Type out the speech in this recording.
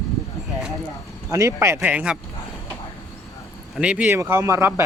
กี่แผงอะเนี่ย อันนี้ 8 แผงครับ อันนี้พี่เขามารับแบต